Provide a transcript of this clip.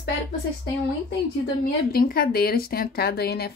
Espero que vocês tenham entendido a minha brincadeira de ter entrado aí, né,